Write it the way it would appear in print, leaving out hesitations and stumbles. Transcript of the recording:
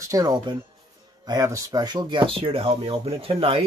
Tin open. I have a special guest here to help me open it tonight.